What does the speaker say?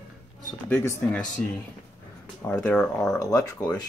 So the biggest thing I see are there are electrical issues.